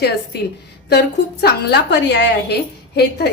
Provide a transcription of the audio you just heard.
असतील तर खूप चांगला पर्याय आहे हे.